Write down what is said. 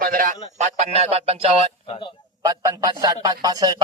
15, 5 50, 5 55, 5 5 5 60, 5 65.